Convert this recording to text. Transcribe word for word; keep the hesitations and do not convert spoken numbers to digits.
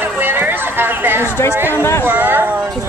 The winners of that Is Jace coming back? were.